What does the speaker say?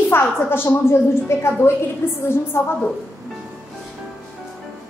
Fala que você está chamando Jesus de pecador e que ele precisa de um salvador.